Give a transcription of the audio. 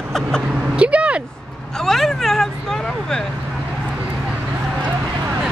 Keep going. Wait a minute, I have to start over.